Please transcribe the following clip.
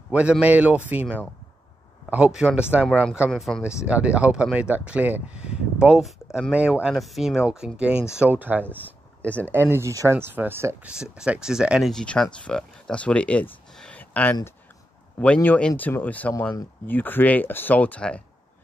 Whether male or female. I hope you understand where I'm coming from this. I hope I made that clear. Both a male and a female can gain soul ties. There's an energy transfer. Sex is an energy transfer. That's what it is. And when you're intimate with someone, you create a soul tie.